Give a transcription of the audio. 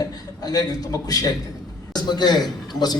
ಹಾಗಾಗಿ ತುಂಬ ಖುಷಿ ಆಗ್ತಿದೆ. ಬಗ್ಗೆ ತುಂಬ.